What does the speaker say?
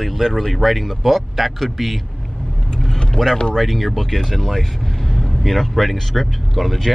Literally writing the book. That could be whatever writing your book is in life. You know, writing a script, going to the gym.